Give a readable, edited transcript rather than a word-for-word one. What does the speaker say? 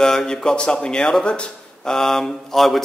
you've got something out of it. I would